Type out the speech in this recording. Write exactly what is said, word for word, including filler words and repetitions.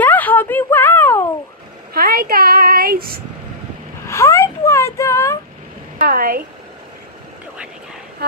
Yeah, hubby, wow. Hi, guys. Hi, brother. Hi. Do it again.